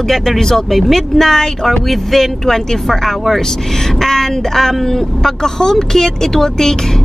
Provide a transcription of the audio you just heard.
Get the result by midnight or within 24 hours. And pagka home kit, it will take